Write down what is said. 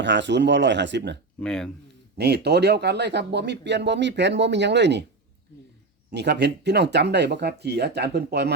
50บ่150นะ แม่น นี่ตัวเดียวกันเลยครับบ่มีเปลี่ยนบ่มีแผนบ่มีหยังเลยนี่ นี่ครับเห็นพี่น้องจำได้บ่ครับที่อาจารย์เพิ่นปล่อยมา